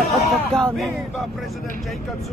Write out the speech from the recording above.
Viva President Jacob.